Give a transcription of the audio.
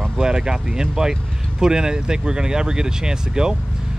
I'm glad I got the invite put in. I didn't think we were going to ever get a chance to go.